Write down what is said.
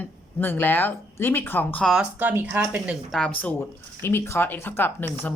1 แล้วลิมิตของ cos ก็มีค่าเป็น 1 ตามสูตร ลิมิต cos x เท่ากับ 1 เสมอ